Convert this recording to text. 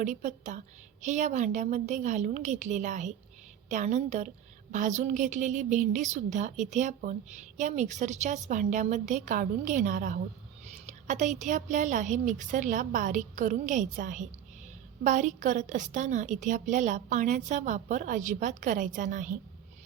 कढीपत्ता हे या भांड्यामध्ये घालून घेतलेला आहे. त्यानंतर भाजून घेतलेली भेंडीसुद्धा इथे आपण या मिक्सरच्याच भांड्यामध्ये काढून घेणार आहोत. आता इथे आपल्याला हे मिक्सरला बारीक करून घ्यायचं आहे. बारीक करत असताना इथे आपल्याला पाण्याचा वापर अजिबात करायचा नाही.